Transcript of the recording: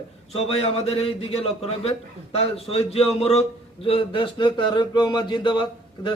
সবাই আমাদের এই দিকে লক্ষ্য রাখবেন। তার শহীদ জিয়া অমর হোক, দেশ নায়ক তারেক রহমান জিন্দাবাদ।